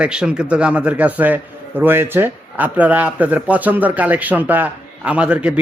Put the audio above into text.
Collection কিন্তু আমাদের কাছে রয়েছে। আপনারা আপনাদের পছন্দের কালেকশনটা আমাদেরকে।